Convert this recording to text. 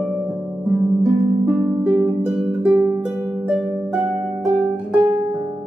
(no speech)